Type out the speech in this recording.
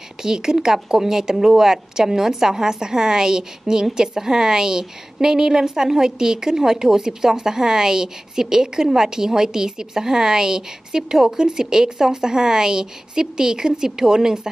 ທີ່ຂຶ້ນກັບກົມໃຫຍ່ຕຳຫຼວດ ຈຳນວນ 25 ສະຫາຍ, ຍິງເຈັດສະຫາຍ. ໃນນີ້ເລື່ອນຊັ້ນຮ້ອຍຕີຂຶ້ນຮ້ອຍໂທ 12 ສະຫາຍ, ສິບເອກຂຶ້ນວ່າທີ່ຮ້ອຍຕີ 10 ສະຫາຍ, ສິບໂທຂຶ້ນສິບເອກສອງສະຫາຍ, ສິບຕີຂຶ້ນສິບໂທໜຶ່ງສະ